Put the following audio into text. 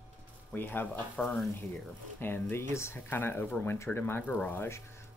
We have a fern here, and these kind of overwintered in my garage.